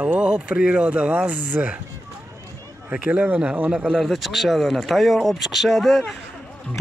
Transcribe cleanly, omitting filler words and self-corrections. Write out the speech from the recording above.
O, природа mazza. Akalar, mana onaqalarda chiqishadi, mana tayyor olib chiqishadi.